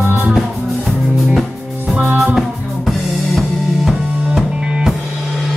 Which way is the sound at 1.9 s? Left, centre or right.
Right.